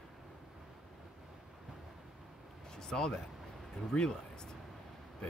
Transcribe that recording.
She saw that and realized that